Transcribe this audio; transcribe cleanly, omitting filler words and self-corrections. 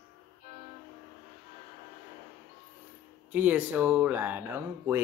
Chúa Giêsu là đấng quyền.